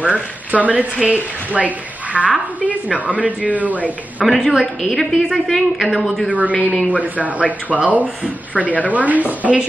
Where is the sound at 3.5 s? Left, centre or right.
Right.